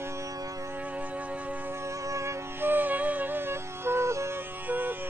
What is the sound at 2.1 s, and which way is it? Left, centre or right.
Music, right.